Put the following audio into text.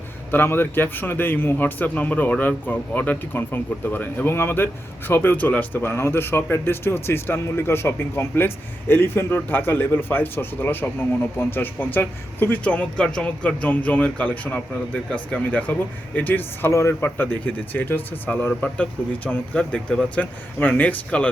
তারা আমাদের ক্যাপশনে দেয় ইমো হোয়াটসঅ্যাপ নম্বরে অর্ডারটি কনফার্ম করতে পারেন এবং আমাদের শপেও চলে আসতে পারেন। আমাদের শপ অ্যাড্রেসটি হচ্ছে Eastern Mallika shopping complex, Elephant Road, Dhaka, level 5, ষষ্ঠতলা, shop নং 49 50। খুবই চমৎকার চমৎকার জমজমের কালেকশন আপনাদের কাছকে আমি দেখাবো। এটির সালোয়ারের পাটটা দেখিয়ে দিচ্ছি। এটা হচ্ছে সালোয়ারের পাটটা, খুবই চমৎকার দেখতে পাচ্ছেন। আমরা নেক্সট কালার।